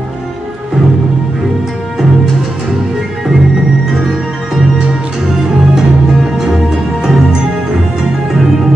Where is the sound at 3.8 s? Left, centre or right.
Centre.